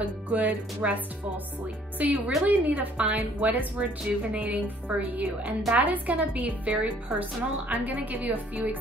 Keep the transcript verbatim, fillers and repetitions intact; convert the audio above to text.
A good restful sleep. So you really need to find what is rejuvenating for you, and that is gonna be very personal. I'm gonna give you a few